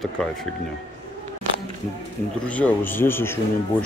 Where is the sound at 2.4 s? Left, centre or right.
Centre.